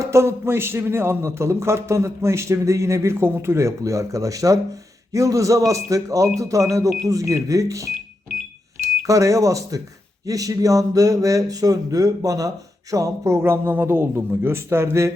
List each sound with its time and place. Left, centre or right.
0.0 s speech: right
9.0 s speech: right